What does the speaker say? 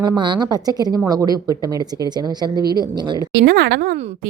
ഞങ്ങൾ മാങ്ങ പച്ചക്കരിഞ്ഞ് മുളക് പൊടി ഉപ്പിട്ട് മേടിച്ച് കഴിച്ചാണ്. പക്ഷേ അതിന്റെ വീഡിയോ ഞങ്ങൾ എടുത്തു. പിന്നെ നടന്നു വന്ന്.